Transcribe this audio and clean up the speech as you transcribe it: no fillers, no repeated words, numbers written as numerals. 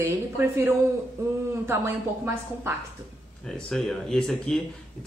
Eu prefiro um tamanho um pouco mais compacto. É isso aí, ó. E esse aqui